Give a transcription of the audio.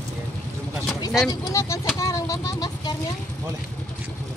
Terima kasih. Bisa digunakan sekarang Bapak maskernya? Boleh.